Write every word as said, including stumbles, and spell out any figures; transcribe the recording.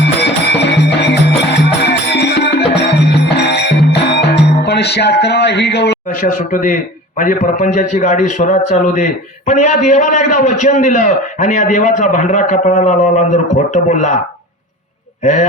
पण शास्त्राला ही गवळ अशा सुटू दे, माझी प्रपंचाची गाडी स्वरात चालू दे. पण या देवाने एकदा वचन दिलं आणि या देवाचा भांडरा कपाळाला लावला आणि जर खोटं बोलला हे.